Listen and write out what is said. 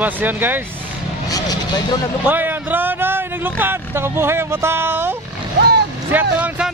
Yun guys. Hoy, ang drone ay naglupad. Nakabuhay ang bata oh. Siya tuwang.